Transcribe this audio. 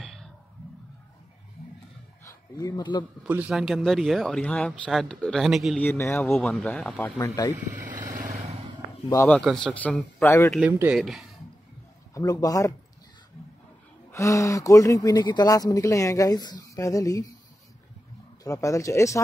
ये मतलब police line के अंदर ही है और यहाँ शायद रहने के लिए नया वो बन रहा है apartment type, Baba construction private limited. हम लोग बाहर कोल्ड ड्रिंक पीने की तलाश में निकले हैं गाइस, पैदल ही थोड़ा पैदल चल।